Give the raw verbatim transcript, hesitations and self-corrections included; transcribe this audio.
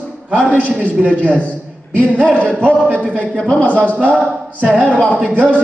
kardeşimiz bileceğiz. Binlerce top ve tüfek yapamaz asla, seher vakti göz